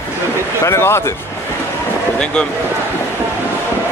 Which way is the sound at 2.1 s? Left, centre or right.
Centre.